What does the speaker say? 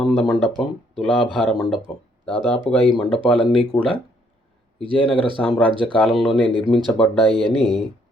ఆనంద మండపం, తులాభార మండపం. దాదాపుగా ఈ మండపాలన్నీ కూడా విజయనగర సామ్రాజ్య కాలంలోనే నిర్మించబడ్డాయి అని.